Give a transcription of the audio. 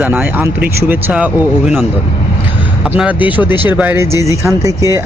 জানাই আন্তরিক শুভেচ্ছা ও অভিনন্দন। আপনারা দেশ ও দেশের বাইরে যে যেখান থেকে